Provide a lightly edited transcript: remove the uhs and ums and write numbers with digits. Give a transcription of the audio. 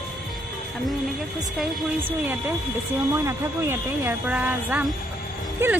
আমি এনেকৈ খোজকাঢ়ি ফুৰিছোঁ ইয়াতে, বেছি সময় নাথাকোঁ ইয়াতে, ইয়াৰ পৰা যাম। কি?